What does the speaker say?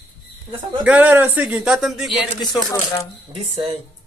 Galera, é o seguinte, tá tanto de gude que sobrou. De 100.